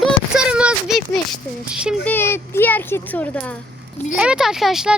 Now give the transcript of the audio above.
Bu turumuz bitmiştir. Şimdi diğerki turda. Evet arkadaşlar.